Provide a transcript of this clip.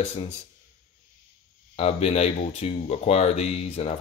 Lessons, I've been able to acquire these, and I've